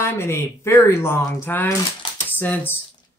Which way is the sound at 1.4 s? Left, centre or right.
Left.